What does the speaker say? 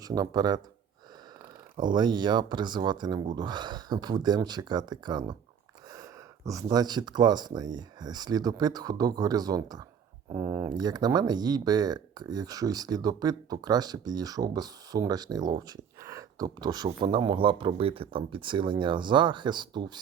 Наперед. Але я призивати не буду. Будемо чекати Кану. Значить, клас в неї. Слідопит, ходок горизонта. Як на мене, їй би, якщо і слідопит, то краще підійшов би сумрачний ловчий. Тобто, щоб вона могла пробити там підсилення захисту.